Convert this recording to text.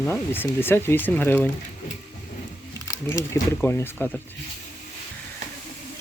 Ціна 88 гривень. Дуже такі прикольні скатерті.